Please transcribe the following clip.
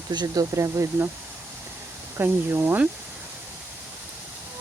Дуже добре видно каньйон.